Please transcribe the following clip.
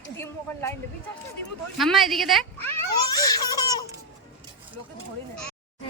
মাম্মা এদিকে দেখ।